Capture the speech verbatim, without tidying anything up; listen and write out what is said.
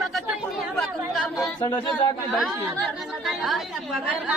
संडासची जाग नाही बाईची.